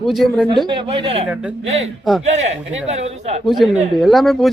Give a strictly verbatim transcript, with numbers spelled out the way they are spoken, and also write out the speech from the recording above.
பூஜ்ஜியம் ரெண்டு. பூஜ்ஜியம் ரெண்டு. ஆ, பூஜ்ஜியம் ரெண்டு. எல்லாமே. பூஜ்ஜியம்.